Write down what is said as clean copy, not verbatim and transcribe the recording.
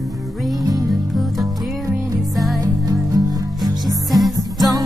The rain put a tear in his eye. She says, don't.